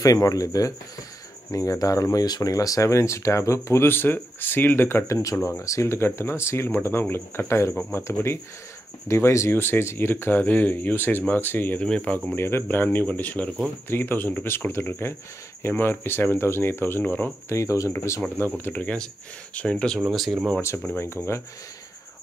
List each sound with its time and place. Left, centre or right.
0.0 s speech: left
11.8 s speech: centre
12.4 s speech: left
17.6 s speech: left
18.6 s speech: centre
21.0 s speech: left